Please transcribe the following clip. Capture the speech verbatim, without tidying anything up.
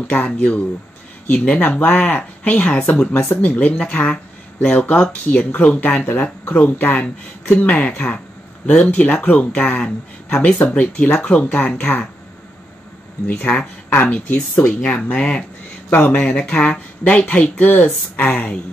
การอยู่ หินแนะนำว่าให้หาสมุดมาสักหนึ่งเล่มนะคะ แล้วก็เขียนโครงการแต่ละโครงการขึ้นมาค่ะ เริ่มทีละโครงการทำให้สำเร็จทีละโครงการค่ะ เห็นไหมคะ amethyst สวยงามมาก ต่อมานะคะ ได้ Tiger's Eye.